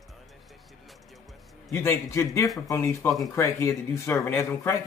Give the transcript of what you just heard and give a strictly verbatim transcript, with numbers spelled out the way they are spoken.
You think that you're different from these fucking crackheads that you serving as them crackheads.